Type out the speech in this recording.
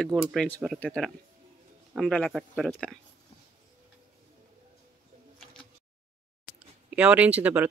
Gold prints ಬರುತ್ತೆ, ಥರ umbrella cut ಬರುತ್ತೆ. ಯಾವ ರೇಂಜಿಂದ ಬರುತ್ತೆ?